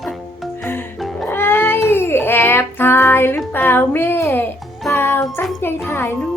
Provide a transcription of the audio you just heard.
เอ้ยแอบถ่ายหรือเปล่าแม่เปล่าตั้งใจถ่ายลูก